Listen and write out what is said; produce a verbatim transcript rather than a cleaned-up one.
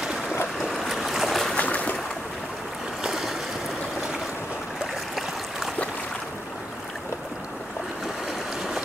(no speech)